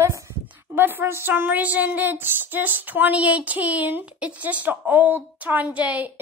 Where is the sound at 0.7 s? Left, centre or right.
Right.